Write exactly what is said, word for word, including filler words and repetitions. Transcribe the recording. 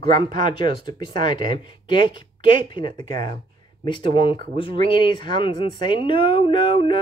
Grandpa Joe stood beside him, gaping at the girl. Mister Wonka was wringing his hands and saying, "No, no, no."